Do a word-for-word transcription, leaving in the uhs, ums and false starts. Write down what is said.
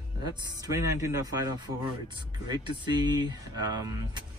That's twenty nineteen point five point four. It's great to see. Um,